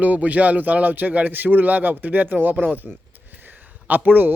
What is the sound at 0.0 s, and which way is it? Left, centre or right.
Speech, right.